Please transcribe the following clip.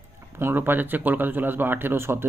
15-5 হচ্ছে কলকাতা চলে আসবে 18, 17।